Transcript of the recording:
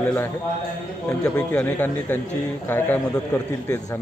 आहे. त्यांच्यापैकी अनेकांनी त्यांची काय काय मदत करतील ते.